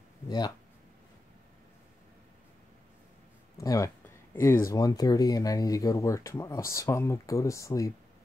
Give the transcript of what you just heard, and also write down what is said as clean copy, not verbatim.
Yeah. Anyway, it is 1:30 and I need to go to work tomorrow, so I'm going to go to sleep.